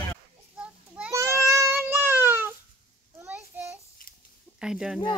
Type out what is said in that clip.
What is this? I don't know.